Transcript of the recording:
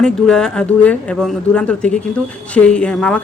অনেক দূরে দূরে এবং দূরান্তর থেকে কিন্তু সেই মাওয়া।